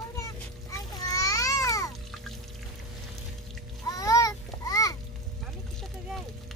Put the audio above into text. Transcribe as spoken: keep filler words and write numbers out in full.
Mami, quítate de ahí.